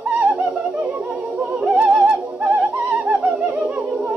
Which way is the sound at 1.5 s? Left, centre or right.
Centre.